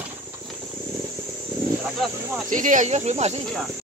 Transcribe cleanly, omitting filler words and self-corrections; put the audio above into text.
¿Será que la subimos aquí? Sí, ahí la subimos así. Sí, ah.